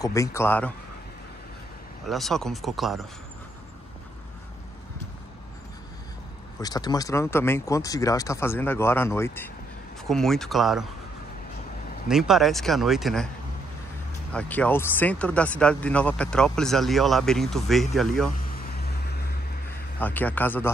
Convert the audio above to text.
Ficou bem claro. Olha só como ficou claro. Vou estar te mostrando também quantos graus está fazendo agora à noite. Ficou muito claro. Nem parece que é à noite, né? Aqui, ó, o centro da cidade de Nova Petrópolis, ali, ó, o Labirinto Verde ali, ó. Aqui é a casa do